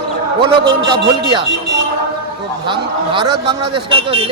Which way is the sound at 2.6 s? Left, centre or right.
Centre.